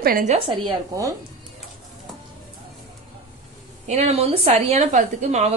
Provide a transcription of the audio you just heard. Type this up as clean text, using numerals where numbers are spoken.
பிணைஞ்சா சரியா இருக்கும். ஏன்னா நம்ம வந்து சரியான பதத்துக்கு மாவை